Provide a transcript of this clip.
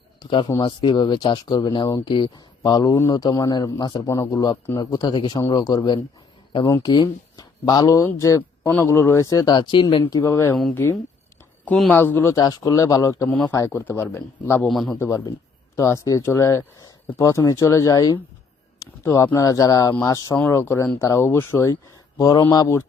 তো কার্পু মাছ কীভাবে চাষ করবেন এবং কি ভালো উন্নত মানের মাছের পোনাগুলো আপনারা কোথা থেকে সংগ্রহ করবেন এবং কি ভালো যে পোনাগুলো রয়েছে তা চিনবেন কিভাবে এবং কি কোন মাছগুলো চাষ করলে ভালো একটা মুনাফা আয় করতে পারবেন, লাভবান হতে পারবেন। তো আজকে প্রথমে চলে যাই। তো আপনারা যারা মাছ সংগ্রহ করেন তারা অবশ্যই বড় মা।